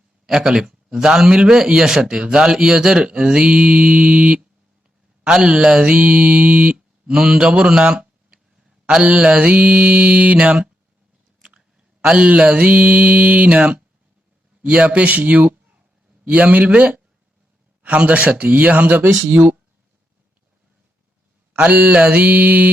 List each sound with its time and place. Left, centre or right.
0.3 s a man's voice: centre
5.2 s mantra: centre
7.1 s speech: centre
9.0 s mantra: right
12.0 s a man's voice: centre
12.3 s mantra: right
14.6 s speech: right
14.8 s speech: right
16.2 s mantra: right
21.5 s a man's voice: right